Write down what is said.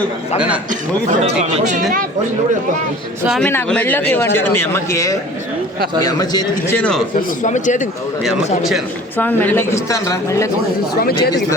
స్వామి, నాకు మెడలోకి ఇవ్వండి. ఇచ్చాను మీ అమ్మకి, మీ అమ్మ చేతికి ఇచ్చాను. స్వామి చేతికి. మీ అమ్మకి ఇచ్చాను. స్వామి, మెడలోకి. నీకు ఇస్తాను రా. స్వామి చేతికి.